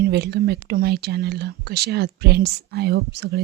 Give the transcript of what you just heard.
Welcome back to my channel. कसे आहात friends? I hope सगळे.